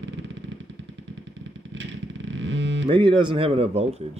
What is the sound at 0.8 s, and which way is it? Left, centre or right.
Vehicle, right.